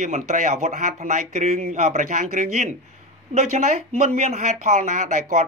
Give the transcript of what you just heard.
មន្ត្រីអាវុធហត្ថផ្នែកគ្រឿងប្រឆាំងគ្រឿងញៀន ដូច្នេះមិនមានហេតុផលណាដែលគាត់